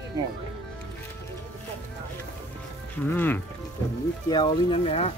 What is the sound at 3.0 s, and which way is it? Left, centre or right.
Speech, centre.